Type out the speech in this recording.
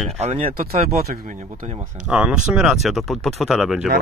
Ale nie, to cały boczek zmienię, bo to nie ma sensu. A, no w sumie racja, to pod fotele będzie.